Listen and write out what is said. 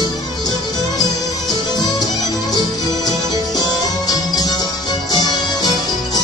(no speech)